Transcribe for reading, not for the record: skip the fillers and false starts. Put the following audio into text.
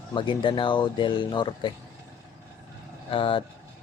Maguindanao del Norte. At